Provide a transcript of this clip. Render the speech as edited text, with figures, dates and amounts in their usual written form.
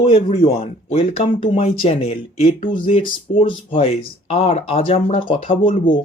Everyone, welcome to my channel A to Z Sports Voice. আর আজ আমরা কথা বলবো।